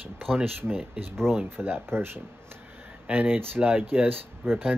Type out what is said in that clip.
Punishment is brewing for that person. And it's like, yes, repentance.